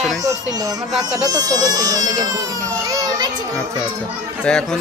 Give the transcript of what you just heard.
করছিল, আমার বাচ্চাটা তো ছোট ছিল, লেগে বসিনি। আচ্ছা আচ্ছা, তা এখন।